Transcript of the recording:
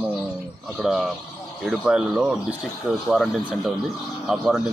అక్కడ ఏడుపాయలలో district quarantine centre ఉంది. ఆ క్వారంటైన్.